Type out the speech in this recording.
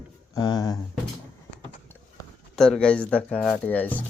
हा. तर गाईज दखा आटे.